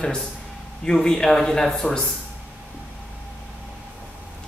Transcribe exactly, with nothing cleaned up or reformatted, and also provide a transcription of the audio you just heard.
U V L E D light source.